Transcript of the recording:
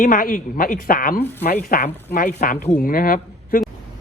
นี่มาอีก สามถุงนะครับ ซึ่ง